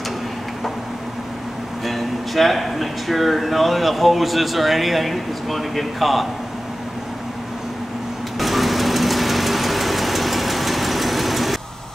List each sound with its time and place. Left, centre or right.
1.9 s speech: centre
8.4 s engine: centre